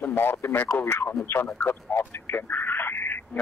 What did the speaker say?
Մարտի 1-ով իշխանության եկած մարդիկ են։